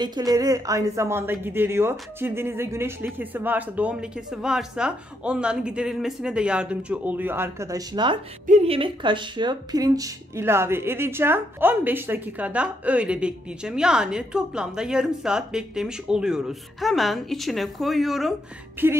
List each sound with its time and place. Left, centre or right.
0.0 s speech: centre